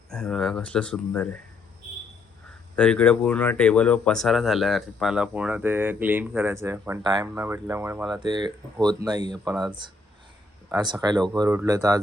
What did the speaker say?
हे बघा कसलं सुंदर आहे. तर इकडे पूर्ण टेबलवर पसारा झाला आहे आणि मला पूर्ण ते क्लीन करायचं आहे, पण टाईम न भेटल्यामुळे मला ते होत नाही आहे. पण आज सकाळी लवकर उठलं तर आज.